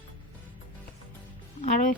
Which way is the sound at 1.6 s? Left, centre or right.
Left.